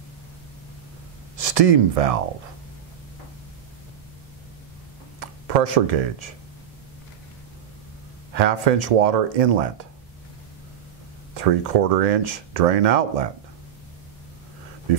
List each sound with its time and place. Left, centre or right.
1.3 s speech: right
5.2 s speech: right
8.3 s speech: right
11.3 s speech: right